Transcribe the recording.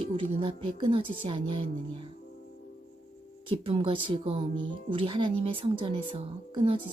우리 눈앞에 끊어지지 아니하였느냐. 기쁨과 즐거움이 우리 하나님의 성전에서 끊어지지.